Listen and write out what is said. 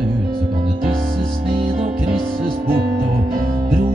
Ut, så kan det dysses ned og krysses bort og bro.